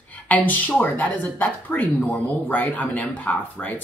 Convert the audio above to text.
And sure, that's pretty normal, right? I'm an empath, right?